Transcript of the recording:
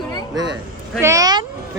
네. 팬?